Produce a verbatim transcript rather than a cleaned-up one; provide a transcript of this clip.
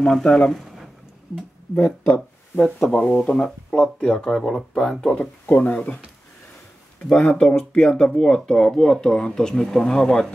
Täällä vettä, vettä valuu tuonne lattiakaivolle päin tuolta koneelta. Vähän tuommoista pientä vuotoa. Vuotoahan tuossa nyt on havaittu.